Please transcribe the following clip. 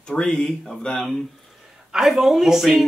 Three of them. I've only seen